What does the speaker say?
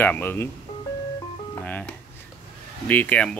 Cảm ứng. Đấy. Đi kèm.